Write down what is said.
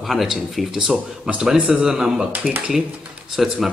150. So masidibanise eza number quickly. So it's gonna